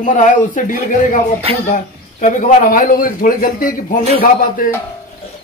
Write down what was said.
आए उससे डील करेगा, वो फोन उठाए। कभी कभार हमारे लोगों की थोड़ी गलती है कि फोन नहीं उठा पाते।